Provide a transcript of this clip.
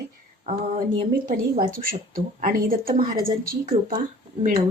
नियमितपणे वाचू शकतो आणि दत्त महाराजांची कृपा मिळवू.